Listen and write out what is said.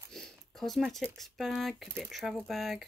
Cosmetics bag, could be a travel bag.